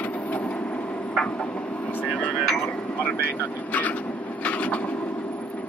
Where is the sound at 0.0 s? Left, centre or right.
Left.